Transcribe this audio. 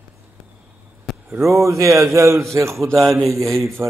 रोज़ अज़ल से खुदा ने यही।